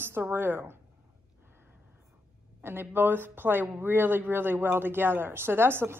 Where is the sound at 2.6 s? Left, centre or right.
Right.